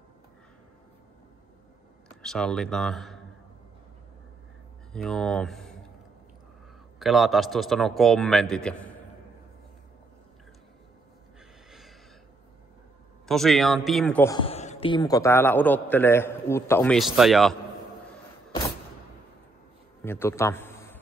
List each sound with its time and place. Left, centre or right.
2.2 s a man's voice: centre
4.9 s speech: centre
7.0 s a man's voice: centre
13.3 s a man's voice: centre
20.0 s a sound: centre